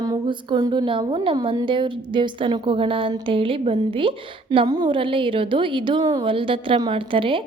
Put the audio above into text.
ಮುಗಿಸ್ಕೊಂಡು ನಾವು ನಮ್ಮ ಮನೆದೇವ್ರ ದೇವಸ್ಥಾನಕ್ಕೆ ಹೋಗೋಣ ಅಂತೇಳಿ ಬಂದ್ವಿ. ನಮ್ಮೂರಲ್ಲೇ ಇರೋದು ಇದು, ಹೊಲ್ದತ್ರ ಮಾಡ್ತಾರೆ.